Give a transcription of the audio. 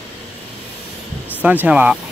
3000瓦。